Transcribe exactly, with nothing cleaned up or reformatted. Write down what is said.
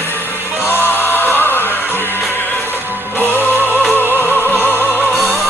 Marching on.